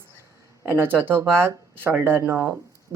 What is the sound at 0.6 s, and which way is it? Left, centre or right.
Speech, right.